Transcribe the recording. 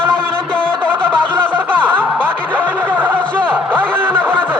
विनंती आहे, थोडंसं बाजूला सरका. बाकीचे सदस्य काय घेणार कोणाचं?